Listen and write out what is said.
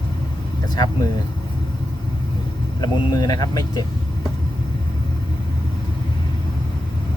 กระชับมือ ละมุนมือนะครับไม่เจ็บ